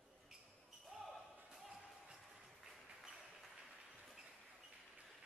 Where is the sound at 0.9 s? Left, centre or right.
Centre.